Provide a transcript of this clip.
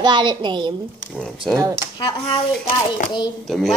Got it named. You know what I'm saying? How it got it named. Then we